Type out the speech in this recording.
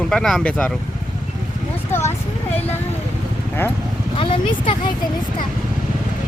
पाय ना आंब्याचा आरो. मस्त वासून राहिला. हा. मला निस्ता खायचं, निस्ता.